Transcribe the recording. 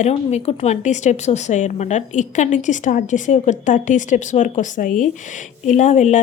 Around మీకు 20 steps వస్తాయి అనమాట. ఇక్కడ నుంచి స్టార్ట్ చేసి ఒక 30 స్టెప్స్ వరకు వస్తాయి. ఇలా వెళ్ళాలి.